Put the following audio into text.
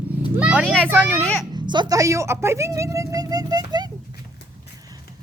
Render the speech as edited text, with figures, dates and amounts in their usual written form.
อ๋อนี่ไงส้นอยู่นี่ส้นต่อยอยู่เอาไปวิ่งวิ่งวิ่งวิ่งวิ่งวิ่งวิ่ง